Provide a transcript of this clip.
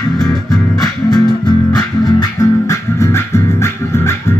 (no speech)